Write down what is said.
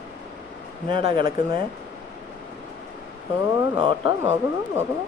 എന്നാടാ കിടക്കുന്നേ? ഓ, നോട്ടം നോക്കുന്നു നോക്കുന്നു.